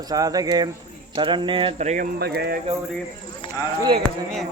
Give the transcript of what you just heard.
சாதகே சரண்யே திரியம்பகே Gowri.